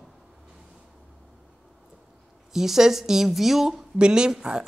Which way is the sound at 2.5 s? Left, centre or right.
Centre.